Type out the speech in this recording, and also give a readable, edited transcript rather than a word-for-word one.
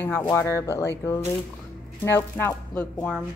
Hot water, but like nope, not lukewarm.